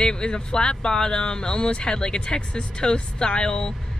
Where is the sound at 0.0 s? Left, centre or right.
Centre.